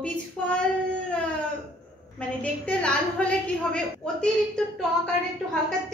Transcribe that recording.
Pitch ফল মানে দেখতে লাল হলে কি হবে, অতিরিক্ত টক আর একটু হালকা।